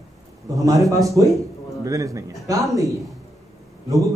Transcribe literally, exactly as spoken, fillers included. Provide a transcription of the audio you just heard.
तो हमारे पास कोई बिजनेस नहीं है, काम नहीं है। लोगों।